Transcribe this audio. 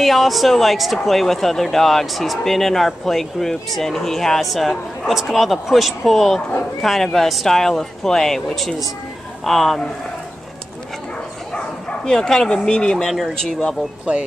He also likes to play with other dogs. He's been in our play groups, and he has what's called a push-pull kind of a style of play, which is kind of a medium energy level play.